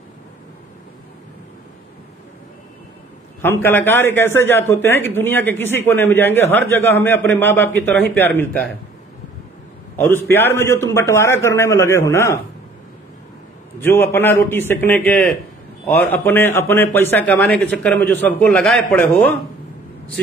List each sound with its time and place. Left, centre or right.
3.6 s a man's voice: centre
9.9 s a man's voice: centre
13.7 s a man's voice: centre